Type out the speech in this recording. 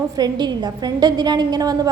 ഫ്രണ്ടിനില്ല. Front എന്തിനാണ് ഇങ്ങനെ വന്ന്?